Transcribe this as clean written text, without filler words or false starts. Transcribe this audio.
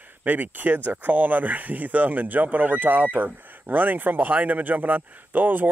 Maybe kids are crawling underneath them and jumping over top or running from behind them and jumping on. Those